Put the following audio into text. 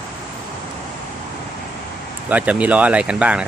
ว่าจะมีล้ออะไรกันบ้างนะ